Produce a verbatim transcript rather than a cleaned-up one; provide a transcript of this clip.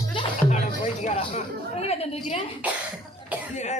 அட போயிட்டுக்காரா. எங்க வந்து வைக்கிறேன்?